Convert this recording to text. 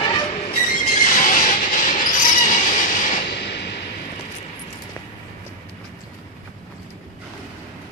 (no speech)